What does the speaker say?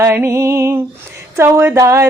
चवदार.